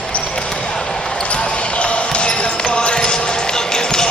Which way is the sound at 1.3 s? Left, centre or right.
Left.